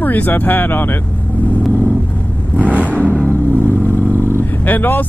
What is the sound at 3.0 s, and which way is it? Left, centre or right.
Vehicle, left.